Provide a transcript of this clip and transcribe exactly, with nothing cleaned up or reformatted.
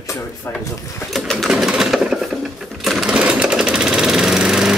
Sure it fires up.